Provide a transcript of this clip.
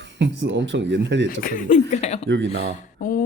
무슨 엄청 옛날 옛적 사진. 그러니까요. 여기 나.